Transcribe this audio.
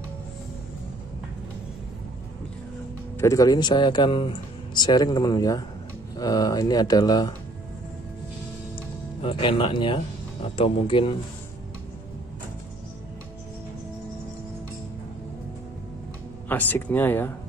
Jadi kali ini saya akan sharing teman-teman ya. Ini adalah enaknya atau mungkin asiknya ya.